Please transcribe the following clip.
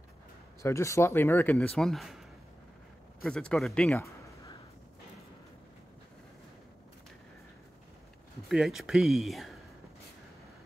So just slightly American this one, because it's got a dinger. BHP.